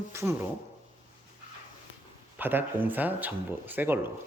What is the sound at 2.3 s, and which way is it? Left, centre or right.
Speech, centre.